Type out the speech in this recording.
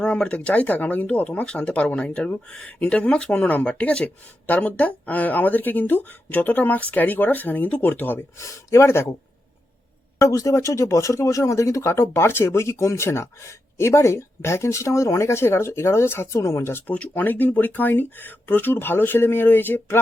Number থাক, যাই থাক, আমরা কিন্তু অত মার্কস আনতে পারবো না। Interview marks 15 number, ঠিক আছে? তার মধ্যে আমাদেরকে কিন্তু যতটা মার্কস ক্যারি করার সেখানে কিন্তু করতে হবে। এবারে দেখো, তোমরা বুঝতে পারছো যে বছরকে বছর আমাদের কিন্তু কাট অফ বাড়ছে, বই কি কমছে না। এবারে ভ্যাকেন্সিটা আমাদের অনেক আছে, 11,749। প্রচুর, অনেক দিন পরীক্ষা হয়নি, প্রচুর ভালো ছেলে মেয়ে রয়েছে।